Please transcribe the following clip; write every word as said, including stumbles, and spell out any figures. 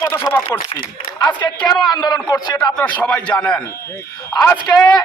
পথসভা করছি। আজকে কেন আন্দোলন করছি এটা আপনারা সবাই জানেন। আজকে।